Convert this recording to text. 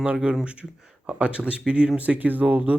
Görmüştük. Açılış 1.28'de oldu.